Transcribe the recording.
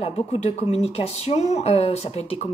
Beaucoup de communications, ça peut être des